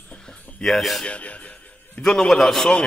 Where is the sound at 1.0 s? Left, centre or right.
Left.